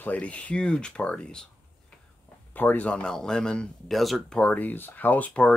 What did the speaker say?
Played huge parties. Parties on Mount Lemmon, desert parties, house parties.